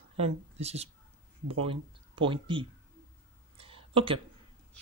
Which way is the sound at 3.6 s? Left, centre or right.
Centre.